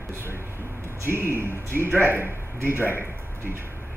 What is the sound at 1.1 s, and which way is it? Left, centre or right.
Speech, right.